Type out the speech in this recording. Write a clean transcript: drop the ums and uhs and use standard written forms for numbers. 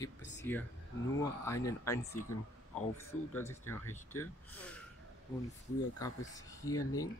Gibt es hier nur einen einzigen Aufzug, das ist der rechte. Und früher gab es hier links.